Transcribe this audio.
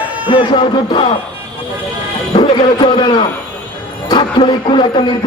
প্রিয় সহযোদ্ধা, ভুলে গেলে চলবে না, ছাত্রলীগ কোন একটা নির্দিষ্ট।